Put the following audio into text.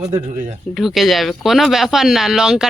ঢুকে যাবে, কোনো ব্যাপার না। লঙ্কা।